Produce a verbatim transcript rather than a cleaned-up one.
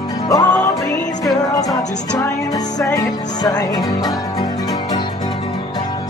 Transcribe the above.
All these girls are just trying to say it the same.